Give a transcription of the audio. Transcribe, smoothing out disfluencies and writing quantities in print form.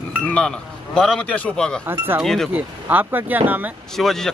ना ना, बारामती अशोक। अच्छा, ये देखो। आपका क्या नाम है? शिवाजी।